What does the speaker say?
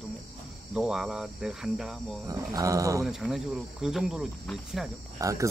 뭐 너 와라, 내가 간다, 뭐 이렇게 서로 그냥 장난식으로 그 정도로 이제 친하죠. 아, 그.